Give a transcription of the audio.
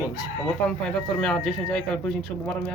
No bo tam pani doktor miała 10 jajek, ale później czy umarła, miała